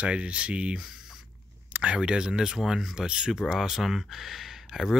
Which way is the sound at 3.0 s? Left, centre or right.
Right.